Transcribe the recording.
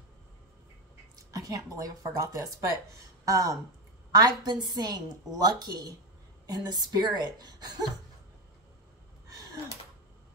I can't believe I forgot this, but I've been seeing Lucky in the spirit.